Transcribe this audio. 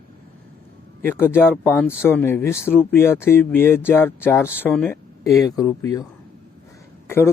1520 રૂપિયાથી 2401 રૂપિયો. ખેડૂત.